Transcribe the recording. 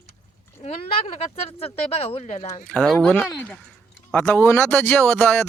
ऊन लागलं का चरचरतंय बघा उरलेला. आता उन्हातच जेवत आहे.